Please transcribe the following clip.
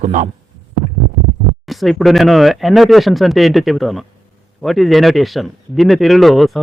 So ఇప్పుడు నేను ఎనోటేషన్స్ అంటే ఏంటో చెబుతాను. What is annotation? దీన్ని తెలుగులో.